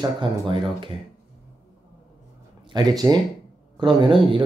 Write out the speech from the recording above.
시작하는 거야, 이렇게. 알겠지? 그러면은 이렇게.